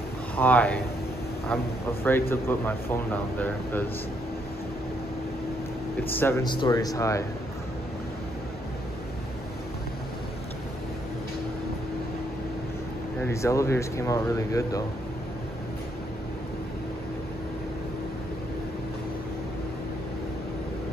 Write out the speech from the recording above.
High. I'm afraid to put my phone down there because it's 7 stories high. Yeah, these elevators came out really good though.